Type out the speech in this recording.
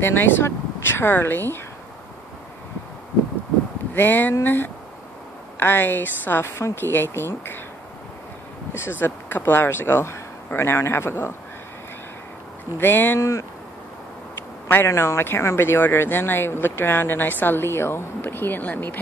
Then I saw Charlie. Then I saw Funky, I think. This is a couple hours ago, or an hour and a half ago. Then, I don't know, I can't remember the order. Then I looked around and I saw Leo, but he didn't let me